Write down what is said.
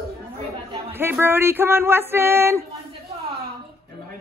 Okay, Brody, come on, Weston.